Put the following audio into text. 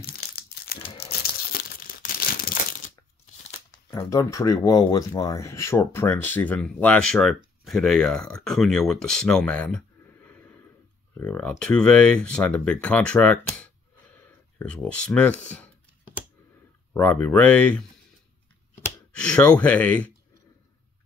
I've done pretty well with my short prints. Even last year I hit a Acuna with the Snowman. Altuve signed a big contract. Here's Will Smith, Robbie Ray, Shohei.